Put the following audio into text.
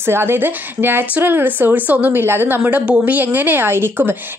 അതായത് natural resource ഒന്നുമില്ലാതെ നമ്മുടെ ഭൂമി എങ്ങനെയായിരിക്കും?